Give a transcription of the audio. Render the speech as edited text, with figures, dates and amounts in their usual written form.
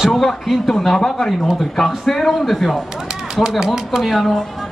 奨学金と名ばかりの本当に学生ローンですよ。それで本当に。